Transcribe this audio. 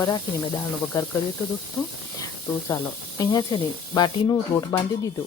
રાખીને મેં દાળનો વઘાર કર્યો હતો દોસ્તો. તો ચાલો, અહીંયા છે ને બાટીનો લોટ બાંધી દીધો.